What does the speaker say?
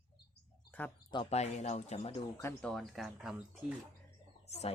ครับต่อไปเราจะมาดูขั้นตอนการทำที่ใส่